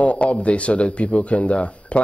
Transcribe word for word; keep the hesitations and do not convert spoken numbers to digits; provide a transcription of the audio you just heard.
More updates so that people can uh, plan.